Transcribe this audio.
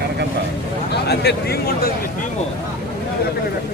అదే టీం ఉంటుంది, మీ టీము.